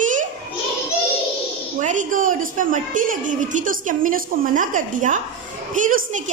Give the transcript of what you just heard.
Very good. उस पर मट्टी लगी हुई थी तो उसकी अम्मी ने उसको मना कर दिया। फिर उसने क्या